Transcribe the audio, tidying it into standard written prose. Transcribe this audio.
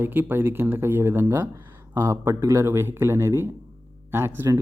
పైకి పైది కిందకి అయ్యే విధంగా ఆ పర్టికులర్ వెహికల్ అనేది యాక్సిడెంట్.